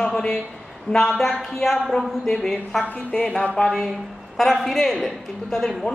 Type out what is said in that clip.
শহরে, না দেখিয়া প্রভু দেবে থাকিতে না পারে। তারা ফিরে এলেন, কিন্তু তাদের মন